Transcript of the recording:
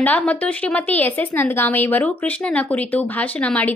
ಮತ್ತು Shrimati SS Nandgaon ಇವರು ಕೃಷ್ಣನ ಕುರಿತು ಭಾಷಣ ಮಾಡಿದರು.